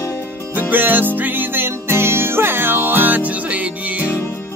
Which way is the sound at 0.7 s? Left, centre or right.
Right.